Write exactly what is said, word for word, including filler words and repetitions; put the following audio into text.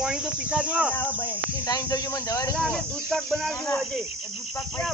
પાણી તો પીતા જો. ટાઈમ થઈ ગયો, મને જવા દે. અમે દૂધ પાક બનાવશું આજે. દૂધ પાક.